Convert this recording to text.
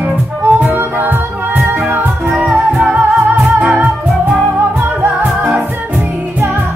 Una nueva era como la semilla.